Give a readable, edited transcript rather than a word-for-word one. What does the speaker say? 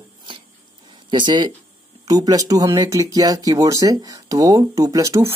जैसे 2 + 2 हमने क्लिक किया कीबोर्ड से तो वो 2 + 2।